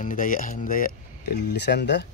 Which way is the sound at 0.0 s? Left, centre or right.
Left.